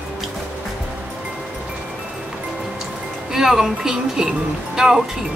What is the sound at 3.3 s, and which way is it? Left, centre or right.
Speech, centre.